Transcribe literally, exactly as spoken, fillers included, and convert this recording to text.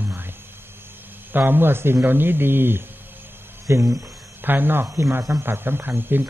มาย ต่อเมื่อสิ่งเหล่านี้ดี สิ่งภายนอกที่มาสัมผัสสัมพันธ์จึง